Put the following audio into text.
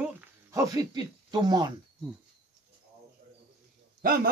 Hafif bir duman. Hemen.